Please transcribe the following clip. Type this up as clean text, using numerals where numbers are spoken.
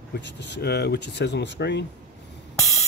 Which it says on the screen.